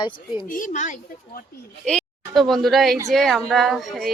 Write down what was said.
Ice cream. তো বন্ধুরা, এই যে আমরা এই।